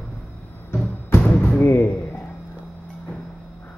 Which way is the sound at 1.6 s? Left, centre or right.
Left.